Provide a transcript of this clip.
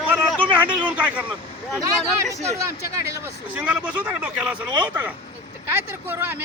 बरं, तुम्ही हँडल घेऊन काय करणार? काय आम्ही करू, आमच्या गाडीला बसू. शिंगाला बसवता का डोक्याला असं वळवता का? काय तर करू आम्ही.